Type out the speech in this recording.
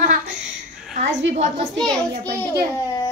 आज भी बहुत मस्ती करेंगे अपन, ठीक है?